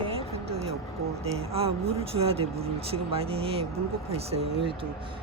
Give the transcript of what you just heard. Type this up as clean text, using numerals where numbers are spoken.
변동이 없고, 네. 아, 물을 줘야 돼, 물을. 지금 많이 물고파 있어요, 얘도.